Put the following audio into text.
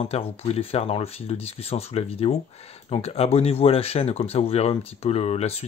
Vous pouvez les faire dans le fil de discussion sous la vidéo. Donc abonnez-vous à la chaîne, comme ça vous verrez un petit peu la suite.